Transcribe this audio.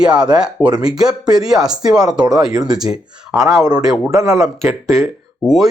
ஒரு மிகப்பெரிய அஸ்திவாரத்தோடு தான் இருந்துச்சு. ஆனால் அவருடைய உடல்நலம் கெட்டு ஓய்வு.